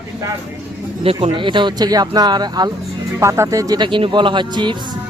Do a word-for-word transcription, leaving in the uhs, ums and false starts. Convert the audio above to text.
দেখুন, এটা হচ্ছে কি আপনার আলু পাতাতে যেটা কিনে বলা হয় চিপস।